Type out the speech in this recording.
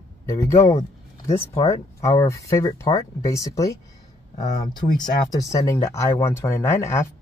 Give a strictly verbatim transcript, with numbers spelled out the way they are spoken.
There we go. This part, our favorite part, basically. Um, two weeks after sending the I one twenty-nine.